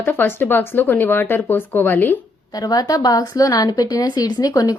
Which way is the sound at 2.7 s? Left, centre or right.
Left.